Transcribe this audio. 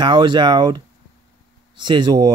Charizard, Scizor.